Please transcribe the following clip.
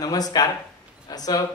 नमस्कार. असं.